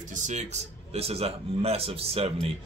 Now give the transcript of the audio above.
56. This is a massive 70.